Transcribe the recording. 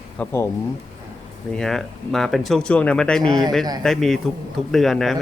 ครับผม นี่ฮะมาเป็นช่วงๆนะไม่ได้มี ใช่ ไม่ได้มีทุกเดือนนะ